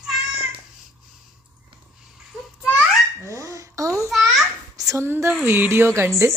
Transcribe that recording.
സ്വന്തം വീഡിയോ കണ്ട്.